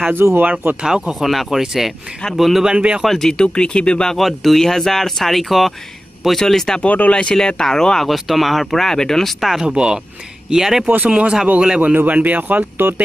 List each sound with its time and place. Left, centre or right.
0.1 s speech: right
0.4 s speech: right
0.8 s speech: centre
1.2 s speech: centre
1.6 s speech: centre
2.3 s speech: centre
2.6 s speech: centre
3.1 s speech: centre
4.2 s speech: centre
6.8 s speech: left; by 9.3 s centre
9.4 s speech: centre
9.7 s speech: right
10.5 s speech: centre
11.1 s speech: right